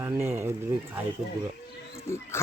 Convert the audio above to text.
নিয়ে খাই দূরে।